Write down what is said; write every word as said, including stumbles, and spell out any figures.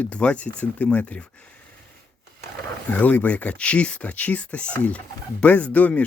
двадцять сантиметрів. Глиба яка чиста, чиста сіль, без домішок.